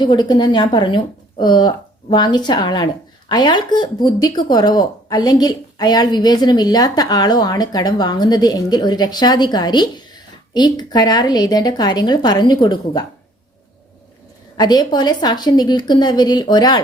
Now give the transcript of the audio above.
കൊടുക്കുന്നത് ഞാൻ പറഞ്ഞു, വാങ്ങിച്ച ആളാണ്. അയാൾക്ക് ബുദ്ധിക്ക് കുറവോ അല്ലെങ്കിൽ അയാൾ വിവേചനമില്ലാത്ത ആളോ ആണ് കടം വാങ്ങുന്നത് എങ്കിൽ ഒരു രക്ഷാധികാരി ഈ കരാറിൽ എഴുതേണ്ട കാര്യങ്ങൾ പറഞ്ഞു കൊടുക്കുക. അതേപോലെ സാക്ഷ്യം നിൽക്കുന്നവരിൽ ഒരാൾ